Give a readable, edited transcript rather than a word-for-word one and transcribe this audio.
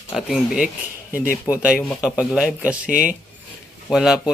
Ating biik. Hindi po tayo makapag-live kasi wala po.